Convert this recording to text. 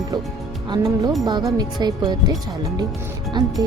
అన్నంలో బాగా మిక్స్ అయిపోతే చాలండి, అంతే.